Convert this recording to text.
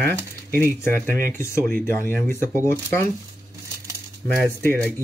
Én így szeretem, ilyen kis szolidan, ilyen visszafogottan, mert ez tényleg.